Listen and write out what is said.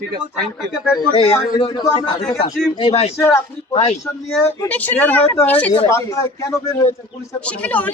আপনাকে বের করতে হয়নি, কিন্তু আমরা দেখেছি পুলিশের আপনি প্রোটেকশন নিয়ে বের হতে হয়েছে বাধ্য হয়ে। কেন বের হয়েছেন পুলিশের? সেখানে।